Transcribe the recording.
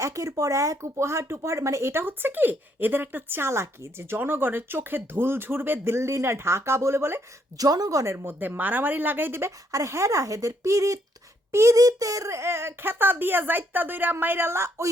একের পর এক উপহার টুপহার, মানে এটা হচ্ছে কি এদের একটা চালাকি যে জনগণের চোখে ধুল ঝুড়বে, দিল্লি না ঢাকা বলে বলে জনগণের মধ্যে মারামারি লাগাই দিবে। আর হ্যাঁ, এদের পীড়িতের খেতা দিয়া যাইতা দইরা মাইরালা ওই।